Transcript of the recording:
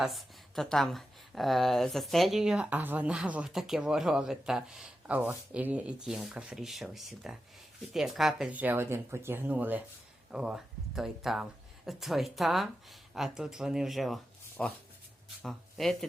То там застелюю, а вона отаке робить. Та, о, і Тімка прийшов сюди. І те капель вже один потягнули. О, той там, той там, а тут вони вже о, видите,